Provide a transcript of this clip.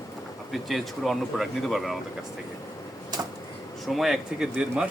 আপনি চেঞ্জ করে অন্য প্রোডাক্ট নিতে পারবেন আমাদের কাছ থেকে। সময় 1 থেকে 1.5 মাস।